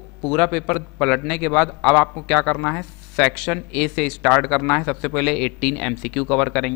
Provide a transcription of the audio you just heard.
पूरा पेपर पलटने के बाद अब आपको क्या करना है, सेक्शन ए से स्टार्ट करना है। सबसे पहले 18 MCQ cover करेंगे।